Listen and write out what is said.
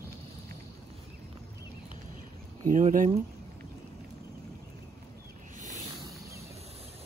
You know what I mean?